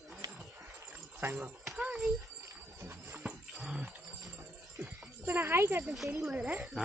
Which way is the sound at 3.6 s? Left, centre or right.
Centre.